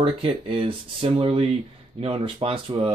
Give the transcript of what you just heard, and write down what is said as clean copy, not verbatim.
Borderkit is similarly, you know, in response to a